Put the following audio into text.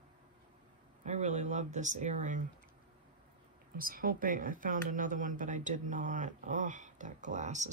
I really love this earring. I was hoping I found another one, but I did not. Oh, that glass is